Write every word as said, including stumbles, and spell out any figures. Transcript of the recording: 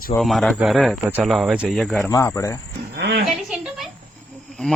છો મારા ઘરે, તો ચલો હવે જઈએ ઘરમાં આપણે.